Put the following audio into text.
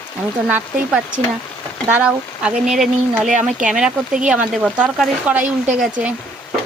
আমি তো নাড়তেই পারছি না, দাঁড়াও আগে নেড়ে নিই, নাহলে আমি ক্যামেরা করতে গিয়ে আমার দেখবো তরকারির কড়াই উল্টে গেছে।